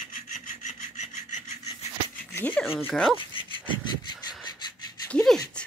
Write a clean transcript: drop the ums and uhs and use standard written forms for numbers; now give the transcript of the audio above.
Get it, little girl. Get it.